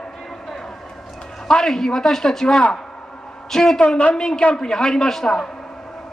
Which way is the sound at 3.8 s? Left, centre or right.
Left.